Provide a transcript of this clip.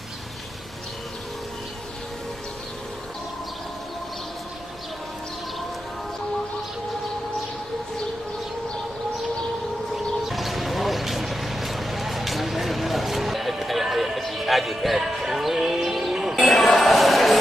还比他就开。